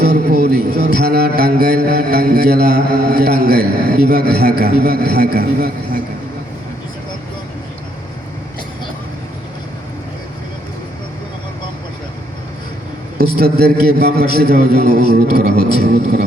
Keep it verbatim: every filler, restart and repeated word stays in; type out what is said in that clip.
পৌলি, থানা টাঙ্গাইল, জেলা টাঙ্গাইল, বিভাগ ঢাকা, বিভাগ ঢাকা। উস্তাদদেরকে বাম পাশে যাওয়ার জন্য অনুরোধ করা হচ্ছে। অনুরোধ করা।